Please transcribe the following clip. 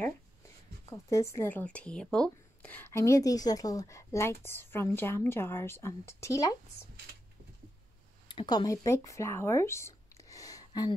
Got this little table. I made these little lights from jam jars and tea lights. I've got my big flowers, and